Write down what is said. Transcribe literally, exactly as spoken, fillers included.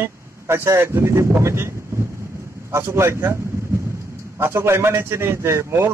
Kaisa executive committee asuk laikha asuk laimani chini je মূল।